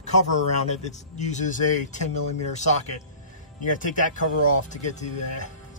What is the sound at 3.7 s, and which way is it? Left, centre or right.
A man's voice, left.